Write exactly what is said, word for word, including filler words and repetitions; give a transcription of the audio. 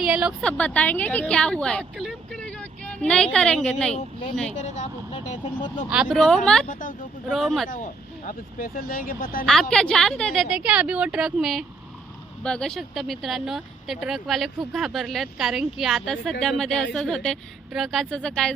ये लोग सब बताएंगे कि क्या हुआ है. क्लेम करेगा क्या? नहीं करेंगे, नहीं. वो claim नहीं. करेगा, आप उतना टेंशन मत लो. पुलिस के आप रो मत, सामने बताओ जो कुछ बताने रो मत. का वो। आप स्पेशल जाएंगे बताने. आप क्या जान दे देते क्या अभी वो ट्रक में? बघू शकता मित्रांनो, ते ट्रकवाले खूप घाबरलेत, कारण की आता सध्यामध्ये असंच होते, ट्रकाचं जर काय.